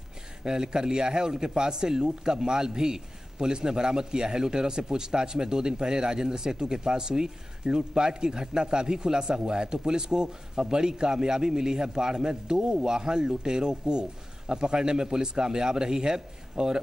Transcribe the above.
कर लिया है और उनके पास से लूट का माल भी पुलिस ने बरामद किया है। लुटेरों से पूछताछ में 2 दिन पहले राजेंद्र सेतु के पास हुई लूटपाट की घटना का भी खुलासा हुआ है। तो पुलिस को बड़ी कामयाबी मिली है। बाढ़ में 2 वाहन लुटेरों को पकड़ने में पुलिस कामयाब रही है और।